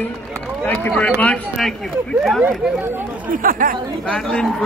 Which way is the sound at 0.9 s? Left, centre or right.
Centre.